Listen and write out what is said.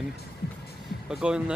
We're going